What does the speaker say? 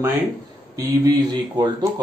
Mind PV is equal to.